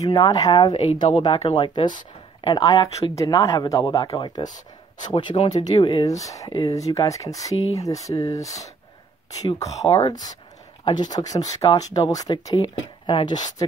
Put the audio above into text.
Do not have a double backer like this, and I actually did not have a double backer like this. So what you're going to do is you guys can see this is two cards. I just took some Scotch double stick tape and I just